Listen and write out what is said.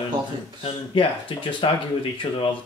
Politics. And yeah, they just argue with each other all the